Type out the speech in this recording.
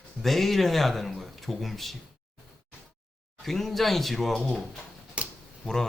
매일 해야 되는 거예요. 조금씩. 굉장히 지루하고 뭐라.